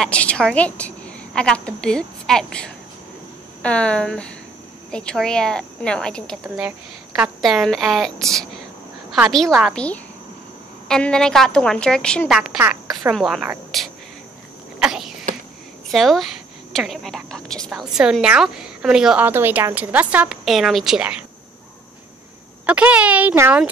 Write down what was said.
At Target. I got the boots at Victoria. No, I didn't get them there. Got them at Hobby Lobby. And then I got the One Direction backpack from Walmart. Okay, so, darn it, my backpack just fell. So now I'm going to go all the way down to the bus stop, and I'll meet you there. Okay, now I'm